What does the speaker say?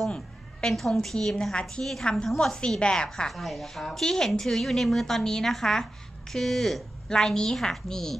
เป็นธงทีมนะคะ ที่ทำทั้งหมด 4 แบบค่ะ ใช่แล้วครับ ที่เห็นถืออยู่ในมือตอนนี้นะคะ คือลายนี้ค่ะนี่